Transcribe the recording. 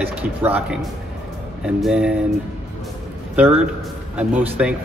Keep rocking. And then third, I'm most thankful.